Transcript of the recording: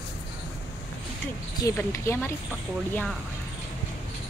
तो ये बन रही है हमारी पकौड़ियाँ।